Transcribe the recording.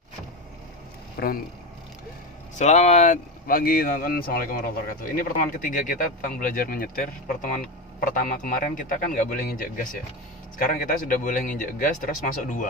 Selamat pagi teman-teman, assalamualaikum warahmatullahi wabarakatuh. Ini pertemuan ketiga kita tentang belajar menyetir. Pertemuan pertama kemarin kita kan nggak boleh nginjek gas ya. Sekarang kita sudah boleh nginjek gas terus masuk dua.